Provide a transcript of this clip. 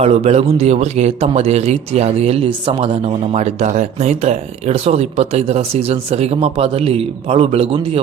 ಬಾಳು ಬೆಳಗುಂದಿಯವರಿಗೆ ತಮ್ಮದೇ ರೀತಿಯಾದಿಯಲ್ಲಿ ಸಮಾಧಾನವನ್ನು ಮಾಡಿದ್ದಾರೆ. ಸ್ನೇಹಿತರೆ, 2025ರ ಸೀಸನ್ ಸರಿಗಮಪದಲ್ಲಿ ಬಾಳು ಬೆಳಗುಂದಿ.